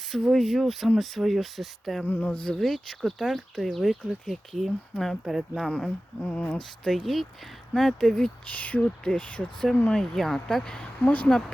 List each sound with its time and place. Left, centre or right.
0.1 s speech: centre
2.0 s speech: left
2.5 s speech: centre
6.1 s speech: left
6.6 s speech: centre
8.5 s speech: left
8.8 s speech: centre
9.9 s speech: centre
11.0 s speech: left